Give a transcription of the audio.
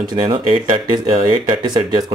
నుంచి నేను 830 సెట్ చేసుకుంటాను.